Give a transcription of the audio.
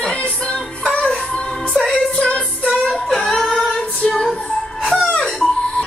Say something about you. Hey!